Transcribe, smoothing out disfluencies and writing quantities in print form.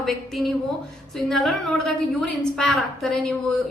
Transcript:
ವ್ಯಕ್ತಿ ನೀವು. ಸೊ ಇದನ್ನೆಲ್ಲರೂ ನೋಡಿದಾಗ ಇವ್ರು ಇನ್ಸ್ಪೈರ್ ಆಗ್ತಾರೆ. ನೀವು.